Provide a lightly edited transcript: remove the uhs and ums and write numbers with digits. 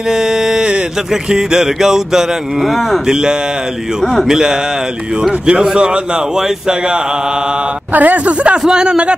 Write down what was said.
Dadka kii dhargow daran dilaaliyo milaaliyo dibu socodna waa isaga. Arheestu sidaas waa ina naga.